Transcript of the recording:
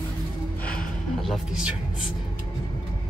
I love these trains.